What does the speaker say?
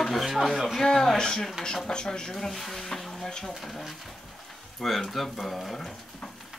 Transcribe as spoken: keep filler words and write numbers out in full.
Jo, jo, Jo, aš irgi iš apačios žiūrint, tai mačiau, kodėl. Va ir dabar.